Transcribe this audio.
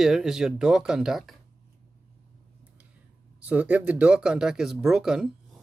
Here is your door contact. So if the door contact is broken,